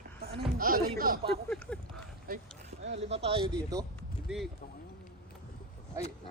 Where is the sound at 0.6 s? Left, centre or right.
Right.